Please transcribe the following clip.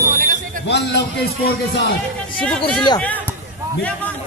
1-love के score के साथ। शिव कुर्सी लिया।